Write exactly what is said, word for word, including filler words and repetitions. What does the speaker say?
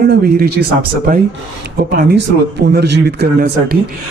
विहिरीची साफसफाई व पाणी स्रोत पुनर्जीवित करण्यासाठी.